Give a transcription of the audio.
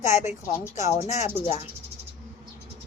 กลายเป็นของเก่าน่าเบื่อ